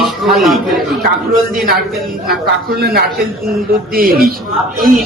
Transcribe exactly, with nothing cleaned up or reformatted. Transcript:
থালি, কাঁকরোল দিয়ে নারকেল, কাঁকরোলের নারকেল দুধ দিয়ে ইলিশ, এই।